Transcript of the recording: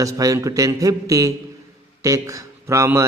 Plus 5 into 10, 50. Take from.